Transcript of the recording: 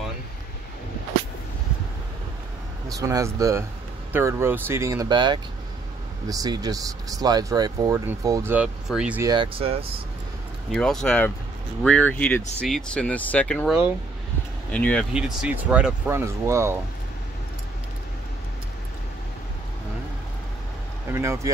This one has the third row seating in the back. The seat just slides right forward and folds up for easy access. You also have rear heated seats in this second row, and you have heated seats right up front as well. Let me know if you